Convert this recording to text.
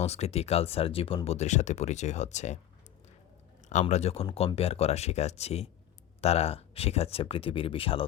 সংস্কৃতি, কালচার, জীবনবোধের সাথে পরিচয় হচ্ছে। আমরা যখন কম্পেয়ার করা শেখাচ্ছি, তারা শেখাচ্ছে পৃথিবীর বিশালতা।